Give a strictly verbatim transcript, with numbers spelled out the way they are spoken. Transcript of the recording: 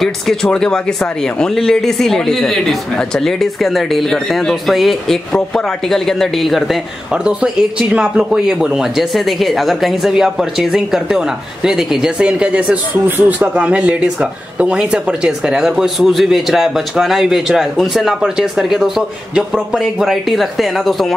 Kids के छोड़ के बाकी सारी है, ओनली लेडीज ही लेडीज है। लेडीज में। अच्छा, लेडीज के अंदर डील करते हैं दोस्तों, ये एक प्रॉपर आर्टिकल के अंदर डील करते हैं। और दोस्तों एक चीज मैं आप लोग को ये बोलूंगा, जैसे देखिए अगर कहीं से भी आप परचेजिंग करते हो ना, तो ये देखिए जैसे इनका जैसे शूज शूज का काम है लेडीज का, तो वहीं से परचेज करें। अगर कोई शूज भी बेच रहा है, बचकाना भी बेच रहा है, उनसे ना परचेज करके दोस्तों जो प्रॉपर एक वैरायटी रखते हैं ना दोस्तों, वहां।